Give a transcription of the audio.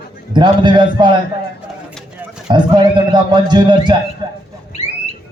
ಗ್ರಾಮದೇವಿ ಹಸ್ಪಾಳೆ, ಹಸ್ಪಾಳೆ ತಂಡದ ಮಂಜು ನರ್ಚ.